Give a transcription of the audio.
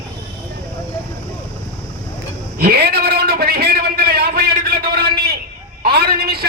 ఏడవ రౌండ్ 1750 అడుగుల దూరాన్ని 6 నిమిషాల.